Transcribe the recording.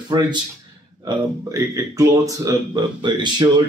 Fridge, a cloth, a shirt.